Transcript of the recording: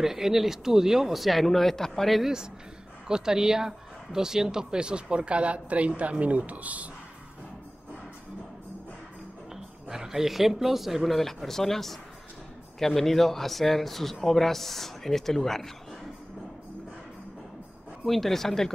En el estudio, o sea, en una de estas paredes, costaría 200 pesos por cada 30 minutos. Bueno, acá hay ejemplos de algunas de las personas que han venido a hacer sus obras en este lugar. Muy interesante el